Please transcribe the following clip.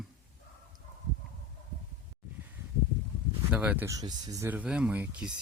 Давайте щось зірвемо, якісь.